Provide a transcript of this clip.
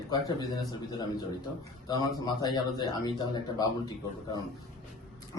কয়েকটা বিজনেসের ভিতরে আমি জড়িত। তো আমার মাথায় গেল যে আমি তাহলে একটা বাবুল টি করবো, কারণ।